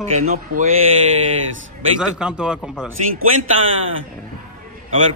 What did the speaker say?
Que no, pues. 20. ¿Sabes cuánto va a comprar? 50. A ver.